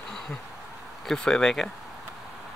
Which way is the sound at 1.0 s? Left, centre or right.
Centre.